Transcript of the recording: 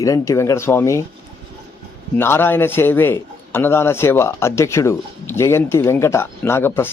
ఇరంటి వెంకటస్వామి, నారాయణ సేవే అన్నదాన సేవ అధ్యక్షుడు జయంతి వెంకట నాగప్రసాద్.